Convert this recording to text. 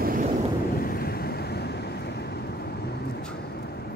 (no speech)